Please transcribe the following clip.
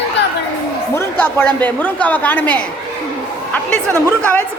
முருங்காய் குழம்பு. முருங்காவை காணுமே. அட்லீஸ்ட் அந்த முருங்காவை.